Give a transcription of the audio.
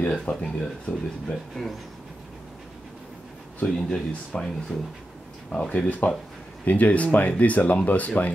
Here, starting here, so this is back. So he injured his spine also. Okay, this part. He injured his spine. This is a lumbar spine.